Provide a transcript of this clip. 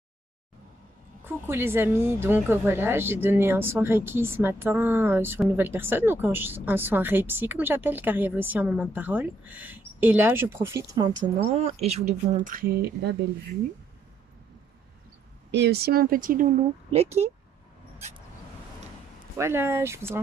Coucou les amis, donc voilà, j'ai donné un soin Reiki ce matin sur une nouvelle personne, donc un soin Reipsy comme j'appelle, car il y avait aussi un moment de parole. Et là, je profite maintenant et je voulais vous montrer la belle vue. Et aussi mon petit loulou, Lucky. Voilà, je vous en